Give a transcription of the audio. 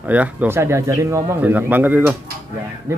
Ya, tuh. Bisa diajarin ngomong loh ini. Jinak banget itu. Ya, ini.